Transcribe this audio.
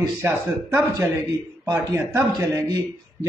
सियासत तब चलेगी, पार्टियां तब चलेंगी।